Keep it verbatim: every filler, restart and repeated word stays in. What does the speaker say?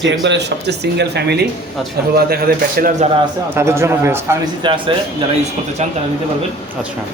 একবারে সবচেয়ে single family আচ্ছা। অথবা দেখা যায় ব্যাচেলার যারা আছে অথবা তাদের জন্য best। ফার্মেসিতে আছে যারা ইউজ করতে চান তারা নিতে পারবেন। আচ্ছা।